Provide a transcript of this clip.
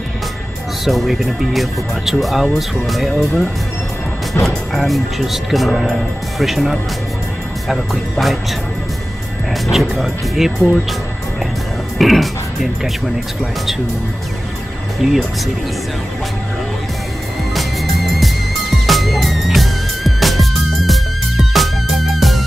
So we're gonna be here for about 2 hours for a layover. I'm just gonna freshen up, have a quick bite, and check out the airport, and then catch my next flight to New York City.